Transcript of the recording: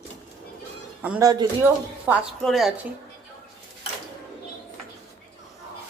আমরা যদিও ফার্স্ট ফ্লোরে আছি।